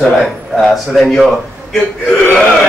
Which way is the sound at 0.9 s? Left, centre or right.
Centre.